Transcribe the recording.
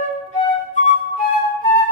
(no speech)